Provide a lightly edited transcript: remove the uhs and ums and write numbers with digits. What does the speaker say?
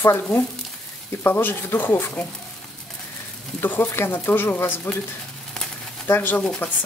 Фольгу и положить в духовку. В духовке она тоже у вас будет также лопаться.